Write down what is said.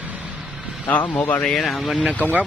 Đó, mộ Bà Rịa nè, mình công góc.